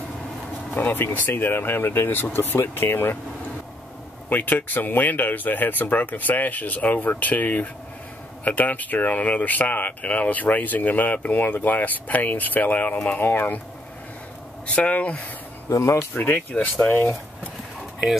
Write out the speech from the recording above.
I don't know if you can see that. I'm having to do this with the flip camera. We took some windows that had some broken sashes over to a dumpster on another site, and I was raising them up, and one of the glass panes fell out on my arm. So the most ridiculous thing is